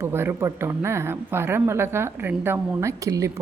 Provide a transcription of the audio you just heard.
வறுபட்டோன்னே வரமிளகா 2-3 கிள்ளி.